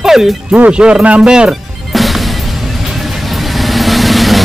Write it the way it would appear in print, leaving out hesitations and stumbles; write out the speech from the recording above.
Choose your number.